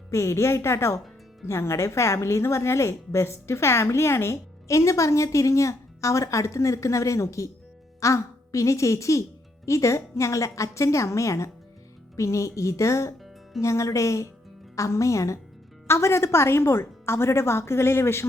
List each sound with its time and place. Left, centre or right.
0.1 s a woman's voice: left